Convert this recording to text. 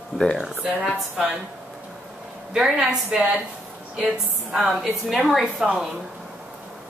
There. So that's fun. Very nice bed. It's memory foam.